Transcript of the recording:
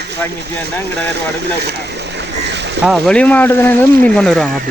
வாங்கிச்சேன்னா எங்கட கருவாடு விலைப்படாது. வெளி மாவட்டத்துலேருந்தும் மீன் கொண்டு வருவாங்க அப்படி.